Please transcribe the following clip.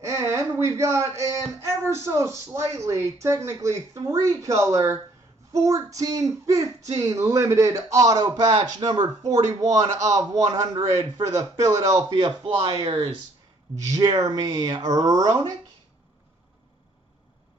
And we've got an ever so slightly, technically three-color, 14-15 limited auto patch numbered 41 of 100 for the Philadelphia Flyers, Jeremy Roenick.